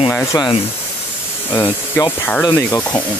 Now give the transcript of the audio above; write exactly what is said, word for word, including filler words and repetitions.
用来钻，呃，标牌的那个孔。